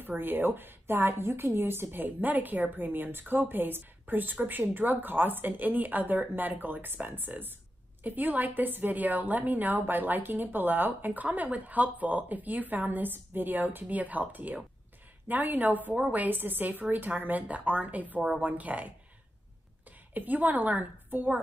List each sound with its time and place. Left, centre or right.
0.0 s a woman's voice: right
20.2 s a woman's voice: right